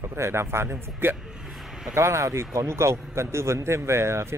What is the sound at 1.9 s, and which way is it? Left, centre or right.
A man's voice, right.